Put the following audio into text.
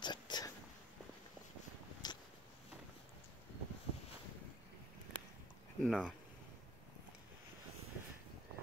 No.